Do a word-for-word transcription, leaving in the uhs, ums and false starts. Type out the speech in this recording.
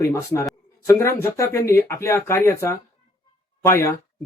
प्रेम असणारा संग्राम जगताप यांनी आपल्या कार्याचा पाया.